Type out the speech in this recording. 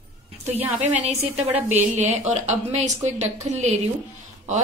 तो यहाँ पे मैंने इसे इतना बड़ा बेल लिया है और अब मैं इसको एक ढक्कन ले रही हूँ। और